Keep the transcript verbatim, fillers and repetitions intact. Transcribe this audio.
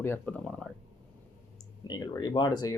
அற்புதமான நாள். நீங்கள் வழிபாடு செய்ய.